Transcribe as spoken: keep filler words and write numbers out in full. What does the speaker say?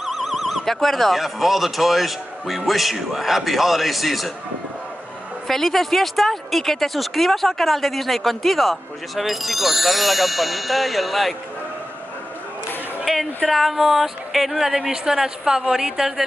De acuerdo. On behalf of all the toys, we wish you a happy holiday season. Felices fiestas y que te suscribas al canal de Disney Contigo. Pues ya sabéis, chicos, darle a la campanita y el like. Entramos en una de mis zonas favoritas del